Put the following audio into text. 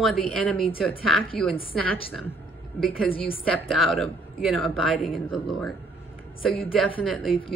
Want the enemy to attack you and snatch them because you stepped out of, abiding in the Lord. So you definitely, if you